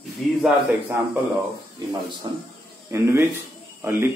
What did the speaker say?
These are the example of emulsion in which a